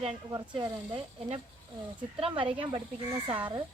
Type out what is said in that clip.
കുറച്ച് പേരുണ്ട്. എന്നെ ചിത്രം വരയ്ക്കാൻ പഠിപ്പിക്കുന്ന സാറ്.